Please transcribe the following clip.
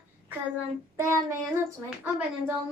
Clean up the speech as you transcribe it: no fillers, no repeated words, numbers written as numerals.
Kalın. Beğenmeyi unutmayın. Abone de olmayı.